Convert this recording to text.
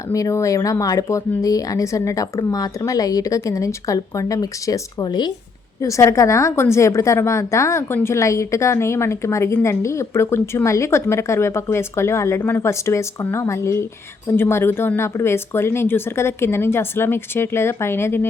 మీరు ఏమైనా మాడిపోతుంది అనేసి అన్నటప్పుడు మాత్రమే లైట్గా కింద నుంచి కలుపుకుంటే మిక్స్ చేసుకోవాలి. చూసారు కదా, కొంతసేపటి తర్వాత కొంచెం లైట్గానే మనకి మరిగిందండి. ఇప్పుడు కొంచెం మళ్ళీ కొత్తిమీర కరివేపాకు వేసుకోవాలి. ఆల్రెడీ మనం ఫస్ట్ వేసుకున్నాం, మళ్ళీ కొంచెం మరుగుతూ ఉన్నప్పుడు వేసుకోవాలి. నేను చూసారు కదా, కింద నుంచి అసలు మిక్స్ చేయట్లేదు, పైన దీన్ని.